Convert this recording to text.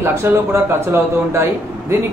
లక్షల్లో కూడా ఖర్చులు అవుతూ ఉంటాయి. దీన్ని